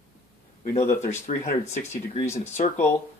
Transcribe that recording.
We know that there's 360 degrees in a circle.